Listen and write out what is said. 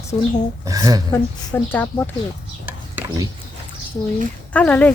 06 เพิ่นจับบ่ถือ อุ้ย อุ้ยอ้าวแล้วเลข